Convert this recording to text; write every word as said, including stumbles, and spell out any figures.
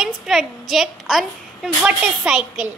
Project on water cycle.